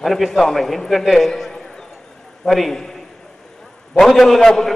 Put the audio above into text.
అనిపిస్తూ ఉన్నాయి. ఎందుకంటే మరి బహుజనులుగా పుట్టిన.